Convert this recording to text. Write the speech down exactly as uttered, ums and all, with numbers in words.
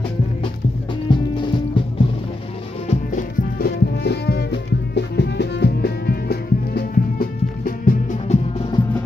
(no speech)